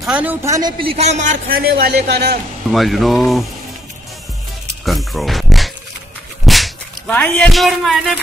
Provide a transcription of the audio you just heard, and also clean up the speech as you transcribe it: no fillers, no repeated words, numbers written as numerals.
खाने उठाने पे लिखा मार खाने वाले का नाम। Majnu control. भाई ये नूर मैंने।